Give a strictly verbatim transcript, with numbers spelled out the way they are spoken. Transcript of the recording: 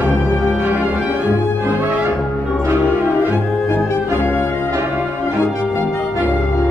(no speech)